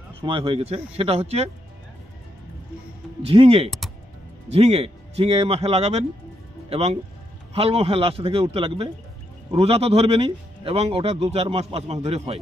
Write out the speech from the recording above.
সময় হয়ে গেছে, সেটা হচ্ছে ঝিঙে। ঝিঙে ঝিঙে এই মাসে লাগাবেন এবং ফাল্গুন মাসের লাস্ট থেকে উঠতে লাগবে। রোজা তো ধরবেনই, এবং ওটা 2-4 মাস 5 মাস ধরে হয়।